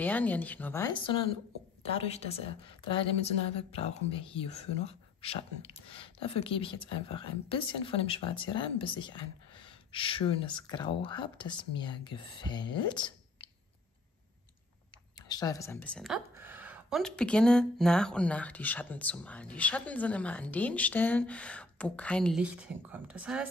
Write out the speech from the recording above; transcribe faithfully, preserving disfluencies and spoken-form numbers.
Bären ja nicht nur weiß, sondern dadurch, dass er dreidimensional wird, brauchen wir hierfür noch Schatten. Dafür gebe ich jetzt einfach ein bisschen von dem Schwarz hier rein, bis ich ein schönes Grau habe, das mir gefällt. Ich streife es ein bisschen ab und beginne nach und nach die Schatten zu malen. Die Schatten sind immer an den Stellen, wo kein Licht hinkommt. Das heißt,